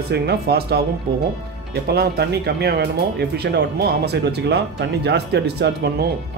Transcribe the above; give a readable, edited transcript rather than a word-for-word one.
வச்சிங்கன்னா ஃபாஸ்ட்டாகவும் போகும். எப்போல்லாம் தண்ணி கம்மியாக வேணுமோ, எஃபிஷியண்ட்டாக ஓட்டுமோ ஆமை சைடு வச்சுக்கலாம். தண்ணி ஜாஸ்தியாக டிஸ்சார்ஜ் பண்ணும்.